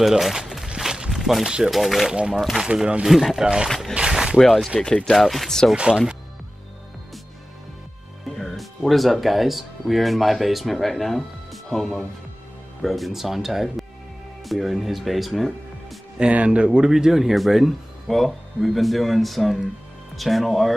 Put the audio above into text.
Bit of funny shit while we're at Walmart. Hopefully we don't get kicked out. We always get kicked out. It's so fun. What is up, guys? We are in my basement right now, home of Brogan Sontag. We are in his basement. And what are we doing here, Braden? Well, we've been doing some channel art.